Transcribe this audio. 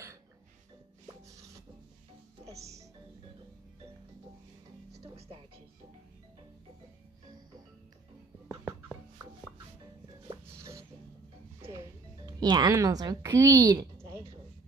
S. Stokstaartjes. T. Yeah, animals are cool. Tijger.